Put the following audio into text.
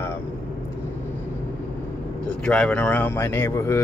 Just driving around my neighborhood.